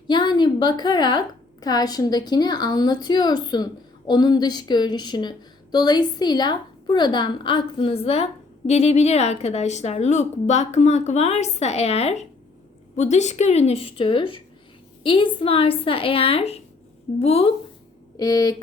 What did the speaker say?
Yani bakarak karşındakini anlatıyorsun onun dış görünüşünü. Dolayısıyla buradan aklınıza gelebilir arkadaşlar. Look, bakmak varsa eğer bu dış görünüştür. Is varsa eğer bu